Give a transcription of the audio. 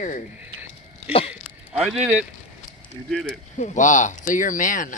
I did it. You did it. Wow. So you're a man.